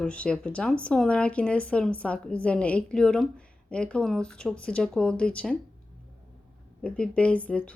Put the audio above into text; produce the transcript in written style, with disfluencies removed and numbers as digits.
Turşu yapacağım. Son olarak yine sarımsak üzerine ekliyorum. Kavanoz çok sıcak olduğu için bir bezle.